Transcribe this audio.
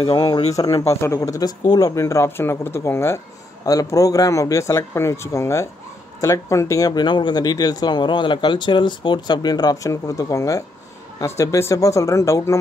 உங்களுக்கு user name password கொடுத்துட்டு school அப்படின்ற ஆப்ஷனை கொடுத்துக்கோங்க. அதில் ப்ரோக்ராம் அப்படியே செலக்ட் பண்ணி வச்சுக்கோங்க. செலக்ட் பண்ணிட்டீங்க அப்படின்னா உங்களுக்கு அந்த டீட்டெயில்ஸ்லாம் வரும். அதில் கல்ச்சுரல் ஸ்போர்ட்ஸ் அப்படின்ற ஆப்ஷன் கொடுத்துக்கோங்க. நான் ஸ்டெப் பை ஸ்டெப்பாக சொல்கிறேன், டவுட்னா.